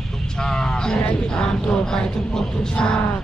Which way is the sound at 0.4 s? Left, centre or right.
Centre.